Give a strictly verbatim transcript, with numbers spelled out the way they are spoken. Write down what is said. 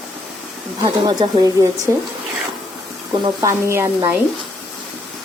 ভাজা ভাজা হয়ে গিয়েছে, কোনো পানি আর নাই।